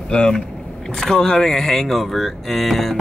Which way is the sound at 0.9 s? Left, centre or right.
Centre.